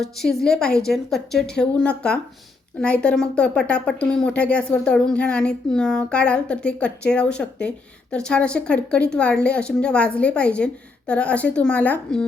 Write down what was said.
शिजले पाहिजे, कच्चे ठेवू नका, नाहीतर मग पटापट तुम्ही मोठ्या गॅसवर तळून घ्या आणि काढाल तर ते कच्चे राहू शकते. तर छान असे खडखडीत वाढले असे म्हणजे वाजले पाहिजे. तर असे तुम्हाला.